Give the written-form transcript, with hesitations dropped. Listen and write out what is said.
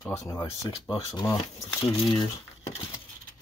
Cost me like $6 a month for 2 years.